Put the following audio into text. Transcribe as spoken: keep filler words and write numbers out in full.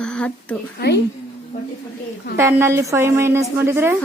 ಹತ್ತು. ಟೆನ್ ಅಲ್ಲಿ five minus ಮಾಡಿದ್ರೆ?